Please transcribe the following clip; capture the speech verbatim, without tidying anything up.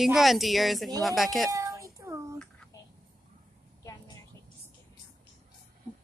You can go ahead and do yours if you want, Beckett. Okay. Yeah, I'm gonna take the skin out.